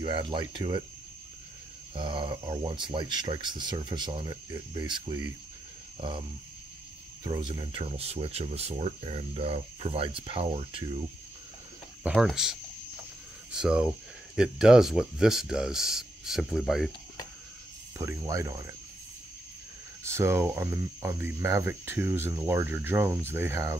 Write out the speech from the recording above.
You add light to it, or once light strikes the surface on it, it basically throws an internal switch of a sort and provides power to the harness. So it does what this does simply by putting light on it. So on the Mavic 2s and the larger drones, they have